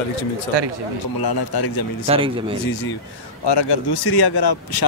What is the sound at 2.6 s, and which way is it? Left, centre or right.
Speech, left.